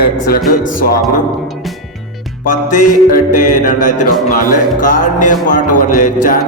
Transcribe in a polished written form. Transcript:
ലേക്ക് സ്വാഗതം. 10/8/2024 കാരുണ്യ പാട്ടുകളിലെ.